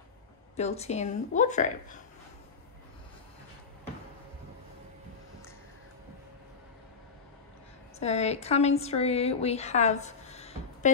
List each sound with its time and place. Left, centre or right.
0.6 s speech: centre
8.0 s a woman's voice: centre